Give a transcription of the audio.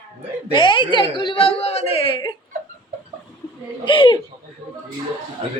এই যে গুলুবাবু আমাদের।